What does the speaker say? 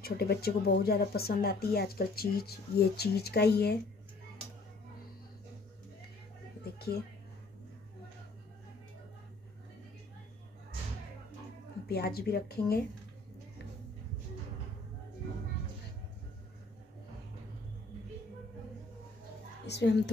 छोटे बच्चे को बहुत ज़्यादा पसंद आती है आजकल चीज़, ये चीज़ का ही है। देखिए प्याज भी रखेंगे इसमें हम।